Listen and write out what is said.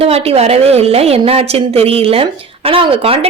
வாட்டி வரவே இல்லை, என்ன ஆச்சுன்னு தெரியல. ஆனால் அவங்க கான்டாக்ட்